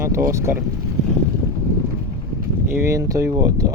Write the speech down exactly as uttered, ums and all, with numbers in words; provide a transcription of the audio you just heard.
То Оскар. І він той вот.